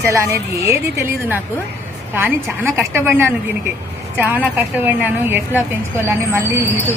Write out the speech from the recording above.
అనేది ఏది తెలియదు నాకు. కానీ చాలా కష్టపడినాను దీనికి, చాలా కష్టపడినాను ఎట్లా పెంచుకోవాలని. మళ్ళీ యూట్యూబ్.